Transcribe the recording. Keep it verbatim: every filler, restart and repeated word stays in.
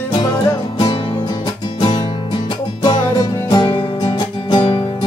Para mí, oh, para mí.